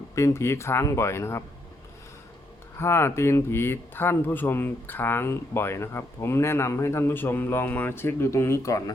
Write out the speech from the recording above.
ตีนผีค้างบ่อยนะครับ ถ้าตีนผีท่านผู้ชมค้างบ่อยนะครับ ผมแนะนำให้ท่านผู้ชมลองมาเช็คดูตรงนี้ก่อนนะ